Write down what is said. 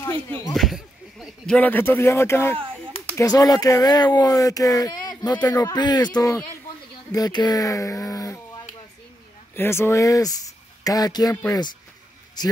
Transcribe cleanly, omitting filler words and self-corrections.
Yo lo que estoy diciendo es que solo que debo, de que no tengo pisto, de que eso es cada quien, pues. Si